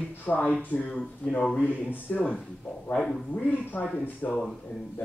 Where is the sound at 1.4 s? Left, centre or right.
Centre.